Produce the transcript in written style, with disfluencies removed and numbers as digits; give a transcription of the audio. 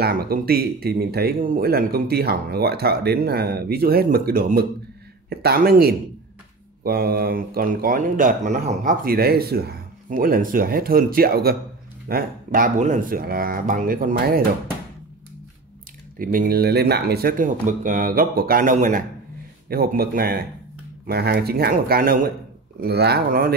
Làm ở công ty thì mình thấy mỗi lần công ty hỏng là gọi thợ đến là ví dụ hết mực thì đổ mực hết 80.000. Còn có những đợt mà nó hỏng hóc gì đấy sửa, mỗi lần sửa hết hơn triệu cơ. Đấy, 3-4 lần sửa là bằng cái con máy này rồi. Thì mình lên mạng mình search cái hộp mực gốc của Canon này này, cái hộp mực này, mà hàng chính hãng của Canon ấy, giá của nó.